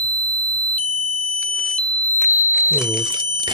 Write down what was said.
Ну вот.